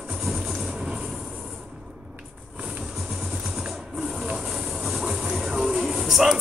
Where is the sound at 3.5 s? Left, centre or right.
Centre.